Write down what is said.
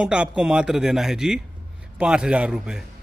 आपको मात्र देना है जी 5,000 रुपये।